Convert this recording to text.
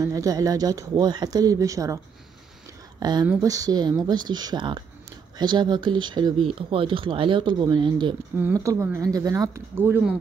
عندها علاجات هواي حتى للبشرة، مو بس للشعر. وحسابها كلش حلو بيه، هواي دخلوا عليه وطلبوا من عنده، من طلبوا من عنده بنات قولوا من.